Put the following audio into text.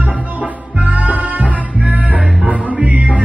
Para que a mí me